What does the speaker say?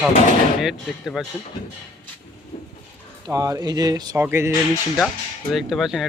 Net দেখতে পাচ্ছেন। আর এই যে 100 কেজি যে মেশিনটা, তো দেখতে পাচ্ছেন।